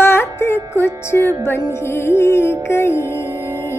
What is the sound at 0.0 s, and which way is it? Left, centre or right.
Music, left.